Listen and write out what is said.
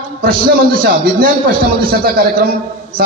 प्रश्नमंजुषा, विज्ञान प्रश्नमंजुषाचा कार्यक्रम.